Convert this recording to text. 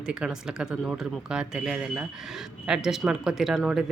ಕಾಣಿಸ್ಲಕತ್ತದ ನೋಡ್ರಿ ಮುಖ, ತಲೆ ಅದೆಲ್ಲ. ಅಡ್ಜಸ್ಟ್ ಮಾಡ್ಕೋತೀರಾ ನೋಡಿದ್ರೆ.